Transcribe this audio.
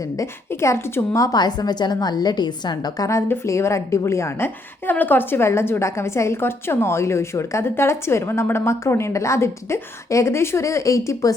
ഈ ക്യാരറ്റ് ചുമ്മാ പായസം വെച്ചാലും നല്ല ടേസ്റ്റാണ് കേട്ടോ, കാരണം അതിന്റെ ഫ്ലേവർ അടിപൊളിയാണ്. ഇനി നമ്മൾ കുറച്ച് വെള്ളം ചൂടാക്കാൻ വെച്ചാൽ അതിൽ കുറച്ചൊന്ന് ഓയിൽ ഒഴിച്ച് കൊടുക്കുക. അത് തിളച്ച് വരുമ്പോൾ നമ്മുടെ മക്രോണി ഉണ്ടല്ലോ, അതിട്ടിട്ട് ഏകദേശം ഒരു 80%